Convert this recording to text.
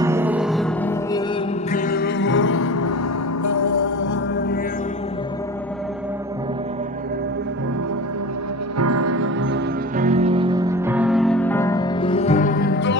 I won't give up on you.